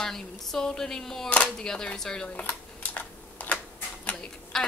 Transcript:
Aren't even sold anymore. The others are like I